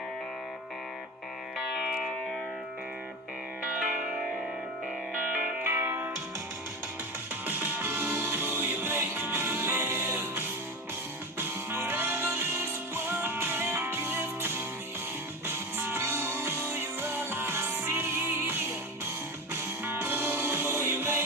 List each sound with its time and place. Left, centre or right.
5.1 s music: right
5.7 s music: right
7.4 s music: right